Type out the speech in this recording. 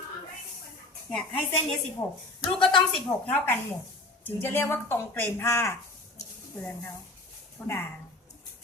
เนี่ยให้เส้นนี้16ลูกก็ต้อง16เท่ากันหมด ถึงจะเรียกว่าตรงเกรนผ้า เตือนเขา เขาด่า